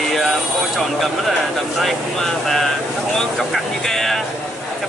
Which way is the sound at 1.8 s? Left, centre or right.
Centre.